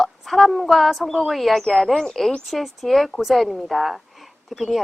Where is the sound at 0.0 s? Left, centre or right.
Centre.